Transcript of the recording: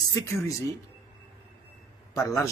Sécurisé par l'argent.